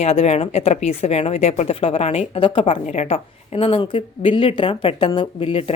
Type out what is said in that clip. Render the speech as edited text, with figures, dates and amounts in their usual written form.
അത് വേണം, എത്ര പീസ് വേണം, ഇതേപോലത്തെ ഫ്ലവറാണെങ്കിൽ അതൊക്കെ പറഞ്ഞുതരാം കേട്ടോ. എന്നാൽ നിങ്ങൾക്ക് ബില്ലിട്ടാൽ പെട്ടെന്ന് ബില്ലിട്ട്.